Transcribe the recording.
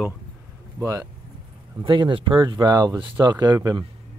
But I'm thinking this purge valve is stuck open.